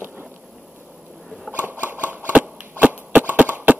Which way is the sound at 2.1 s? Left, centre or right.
Right.